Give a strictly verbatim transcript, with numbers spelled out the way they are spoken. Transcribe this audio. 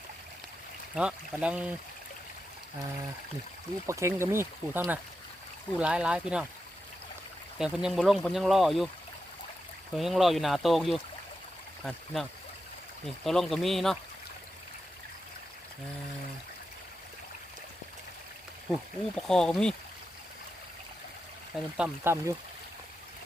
เนาะกำลัง อ่านี่อู้ปลาเค็งก็มีปูทั้งน่ะ อู้หลายหลายพี่น้อง แต่เพิ่นยังบ่ลงเพิ่นยังรออยู่ เพิ่นยังรออยู่หน้าโตงอยู่ นั่นพี่น้อง นี่ตัวลงก็มีเนาะ อ่า อู้อู้ปลาคอก็มี ไปต่ำต่ำอยู่